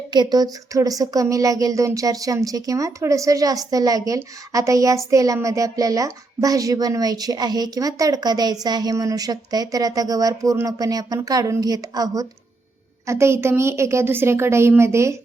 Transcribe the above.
शक्यतो थोडंसं कमी लागेल, 2-4 चमचे किंवा थोडंसं जास्त लागेल. आता याच तेलामध्ये आपल्याला भाजी बनवायची आहे किंवा तडका द्यायचा आहे म्हणू शकताय. तर आता गवार पूर्णपणे आपण काढून घेत आहोत. आता इथं मी एका दुसऱ्या कढईमध्ये